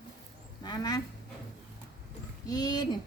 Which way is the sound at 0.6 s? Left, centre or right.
Centre.